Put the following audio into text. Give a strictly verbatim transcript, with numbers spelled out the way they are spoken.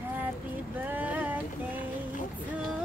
Happy birthday to.